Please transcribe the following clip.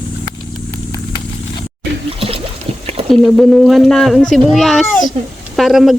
Inabunuhan na ang sibuyas para mag.